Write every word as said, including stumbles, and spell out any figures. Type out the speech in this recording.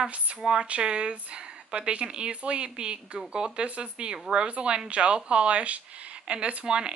Have swatches, but they can easily be Googled. This is the Rosalind Gel Polish, and this one